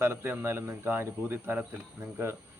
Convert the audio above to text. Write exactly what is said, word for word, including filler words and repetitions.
സ്ഥലത്ത് ചെന്നാലും നിങ്ങൾക്ക് ആ അനുഭൂതി തലത്തിൽ നിങ്ങൾക്ക്.